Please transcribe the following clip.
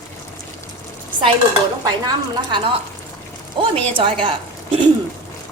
ใส่ลูกโดดลงไปน้ำนะคะเนาะ โอ้ยแม่ยายจอยก็